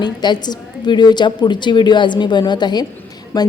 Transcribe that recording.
आणि त्याच व्हिडिओच्या पुढची व्हिडिओ आज मी बनवत आहे.